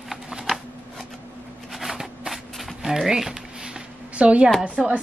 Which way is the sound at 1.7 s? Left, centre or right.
Centre.